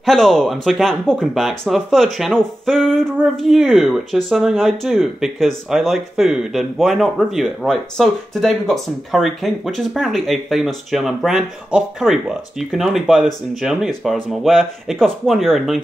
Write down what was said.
Hello, I'm Toycat and welcome back to our third channel, Food Review, which is something I do because I like food and why not review it, right? So today we've got some Curry King, which is apparently a famous German brand of currywurst. You can only buy this in Germany as far as I'm aware. It costs €1.99.